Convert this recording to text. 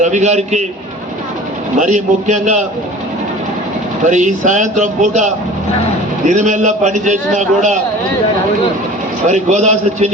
రవి గారికి, మరి ముఖ్యంగా మరి ఈ సాయంత్రం పూట దినమెల్లా పని చేసినా కూడా మరి గోదాస చిన్ని.